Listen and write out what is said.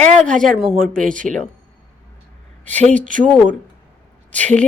1000 মোহর পেয়েছিল। সেই চোর ছেলে।